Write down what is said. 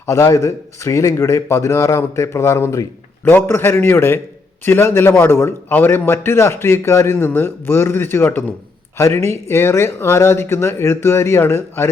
അതായത് ശ്രീലങ്കയുടെ 16-ാമത്തെ പ്രധാനമന്ത്രി. ഡോക്ടർ ഹരിണിയുടെ ചില നിലപാടുകൾ അവരെ മറ്റ് രാഷ്ട്രീയക്കാരിൽ നിന്ന് വേർതിരിച്ചു കാട്ടുന്നു. ഹരിണി ഏറെ ആരാധിക്കുന്ന എഴുത്തുകാരിയാണ്.